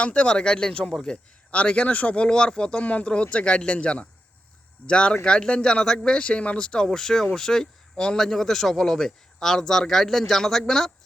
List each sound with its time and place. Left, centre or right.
0.0 s speech: left
2.8 s speech: left
6.8 s speech: centre